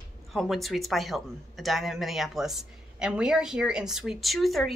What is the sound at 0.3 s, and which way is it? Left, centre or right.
A man's voice, centre.